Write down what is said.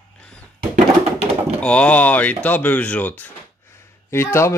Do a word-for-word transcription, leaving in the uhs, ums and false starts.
O, i to był rzut. I to